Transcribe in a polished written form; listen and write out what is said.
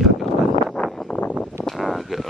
Agak bandel. Agak.